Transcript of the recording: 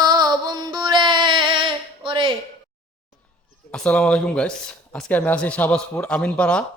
বন্ধুরে ওরে। আসসালামু আলাইকুম গাইস, আজকে আমি আছি শাহবাজপুর আমিনপাড়া।